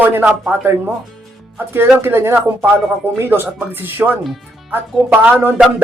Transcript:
Niya na ang pattern mo. At kilalang kilala niya na kung paano ka kumilos at magdesisyon. At kung paano ang damdamin.